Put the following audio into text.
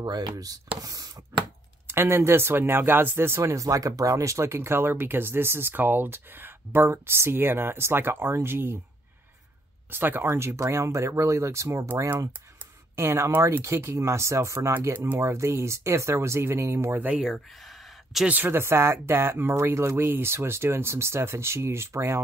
Rose. And then this one. Now, guys, this one is like a brownish looking color because this is called Burnt Sienna. It's like an orangey brown, but it really looks more brown. And I'm already kicking myself for not getting more of these, if there was even any more there. Just for the fact that Marie Louise was doing some stuff and she used brown.